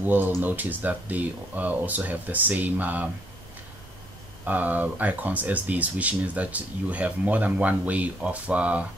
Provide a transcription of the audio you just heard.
Will notice that they also have the same icons as these, which means that you have more than one way of